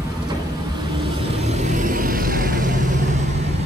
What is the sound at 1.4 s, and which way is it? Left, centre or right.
Vehicle, right.